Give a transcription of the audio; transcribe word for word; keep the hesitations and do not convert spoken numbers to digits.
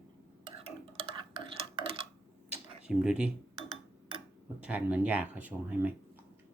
ชิมดูดิ รสชาติเหมือนย่าเขาชงให้ไหม